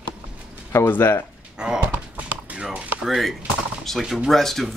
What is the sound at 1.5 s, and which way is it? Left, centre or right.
Speech, centre.